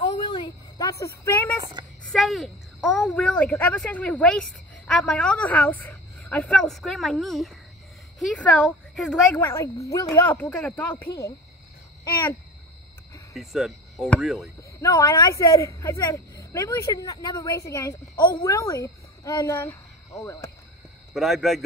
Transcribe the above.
Oh, really? That's his famous saying. Oh, really? Because ever since we raced at my other house, I fell, scraped my knee. He fell, his leg went like really up, looked like a dog peeing. And he said, oh, really? No, and I said, maybe we should never race again. He said, oh, really? And then, oh, really? But I beg